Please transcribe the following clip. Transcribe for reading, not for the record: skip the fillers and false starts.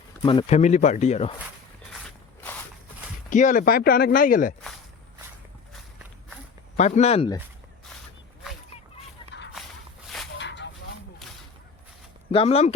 মানে family party. আর কি হলে, পাইপটা অনেক নাই গেলে, পাইপ না আনলে গামলাম।